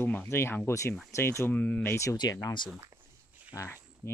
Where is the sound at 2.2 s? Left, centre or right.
Left.